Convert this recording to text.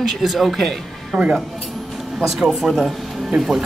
Is okay. Here we go. Let's go for the big boy.